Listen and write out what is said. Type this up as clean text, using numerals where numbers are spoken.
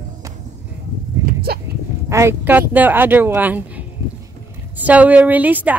I caught the other one. So we release the